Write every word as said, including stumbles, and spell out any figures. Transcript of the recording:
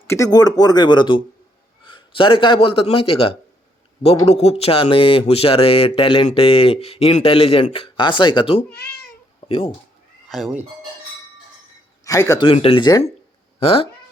किती गोड पोरग आहे बरं तू. सारे काय बोलतात माहिती आहे का? बबडू खूप छान आहे, हुशार आहे, टॅलेंट आहे, इंटेलिजंट. असं आहे का तू? यो हाय होय, हाय का तू इंटेलिजंट? हां.